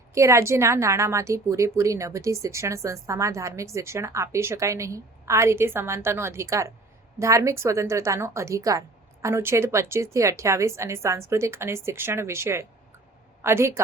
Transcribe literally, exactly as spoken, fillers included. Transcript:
કે રાજ્યના નાણાંમાંથી પૂરેપૂરી નભતી શિક્ષણ સંસ્થામાં ધાર્મિક શિક્ષણ આપી શકાય નહીં. આ રીતે સમાનતાનો અધિકાર, ધાર્મિક સ્વતંત્રતાનો અધિકાર અનુચ્છેદ પચીસથી અઠ્યાવીસ અને સાંસ્કૃતિક અને શિક્ષણ વિષયક અધિકાર.